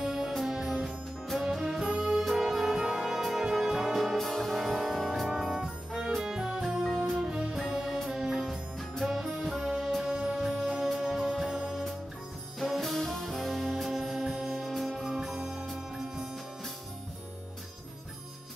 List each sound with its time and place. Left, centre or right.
0.0 s music: centre
1.9 s music: right
2.1 s music: centre
5.5 s music: right
7.5 s music: centre
10.0 s music: right
10.3 s music: centre
11.4 s music: right
12.6 s music: centre
15.0 s music: centre